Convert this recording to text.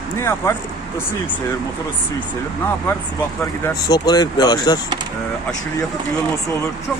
Ne yapar? Isı yükselir, motor ısısı yükselir. Ne yapar? Subaplar gider. Soplara eritmeye başlar. Aşırı yakıt yığılması olur. Çok